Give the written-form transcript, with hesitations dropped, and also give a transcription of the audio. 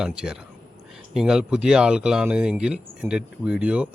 കാണിച്ചു തരാം. നിങ്ങൾ പുതിയ ആളുകളാണ് എങ്കിൽ എന്റെ വീഡിയോ